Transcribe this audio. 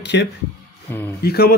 Kep. Yıkama.